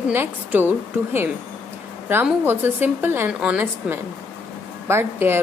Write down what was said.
Next door to him. Ramu was a simple and honest man, but there